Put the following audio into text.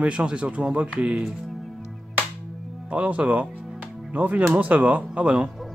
Méchant, c'est surtout en bas que j'ai... Oh non, ça va. Non, finalement, ça va. Ah bah non.